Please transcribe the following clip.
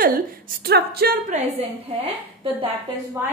Structure present ہے، تاں that is why.